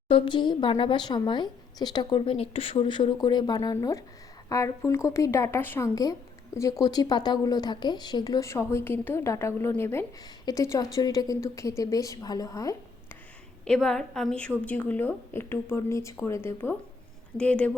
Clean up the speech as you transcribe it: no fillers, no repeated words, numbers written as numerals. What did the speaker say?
সবজি বানাবার সময় চেষ্টা করবেন একটু সরু সরু করে বানানোর। আর ফুলকপির ডাঁটার সঙ্গে যে কচি পাতাগুলো থাকে সেগুলো সহই কিন্তু ডাঁটাগুলো নেবেন, এতে চচ্চড়িটা কিন্তু খেতে বেশ ভালো হয়। এবার আমি সবজিগুলো একটু উপর নিচ করে দেব, দিয়ে দেব।